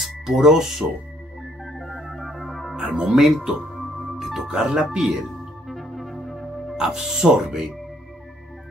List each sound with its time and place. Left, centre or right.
0.0 s speech: centre
1.6 s organ: centre
2.7 s speech: centre
5.7 s music: centre
6.8 s speech: centre